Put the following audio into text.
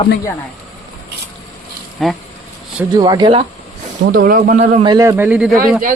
आपने क्या ना है? हैं? સુજુ વાઘેલા, તું તો વ્લોગ બનાવો, મેલી દીધો તું.